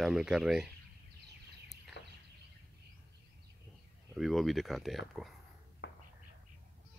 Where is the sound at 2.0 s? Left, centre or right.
Left.